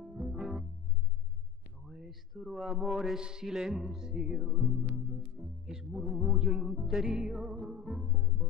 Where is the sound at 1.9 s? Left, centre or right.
Centre.